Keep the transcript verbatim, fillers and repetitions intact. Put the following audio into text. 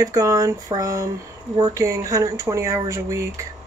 I've gone from working one hundred twenty hours a week.